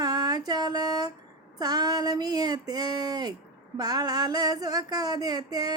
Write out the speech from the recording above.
चाल चाल मी येते, बाळाला झोका देते.